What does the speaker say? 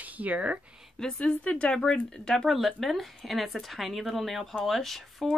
Here, this is the Deborah Lippmann, and it's a tiny little nail polish.